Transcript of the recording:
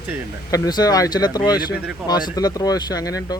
ചെയ്യണ്ടേ. കണ്ടിന്യൂസ് ആഴ്ചയിൽ എത്ര പ്രാവശ്യം, മാസത്തിൽ എത്ര പ്രാവശ്യം, അങ്ങനെയുണ്ടോ?